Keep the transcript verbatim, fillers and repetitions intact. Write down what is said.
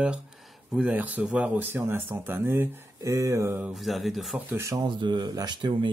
Vous allez recevoir aussi en instantané et euh, vous avez de fortes chances de l'acheter au meilleur.